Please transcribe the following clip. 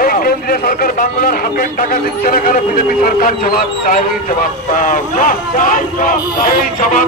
এই কেন্দ্রীয় সরকার বাংলার হকের টাকা দিচ্ছে না কেন? বিজেপি সরকার জবাব চাই, জবাব দাও। এই জবাব।